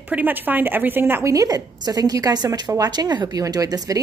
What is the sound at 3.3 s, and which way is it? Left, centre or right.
Speech, right.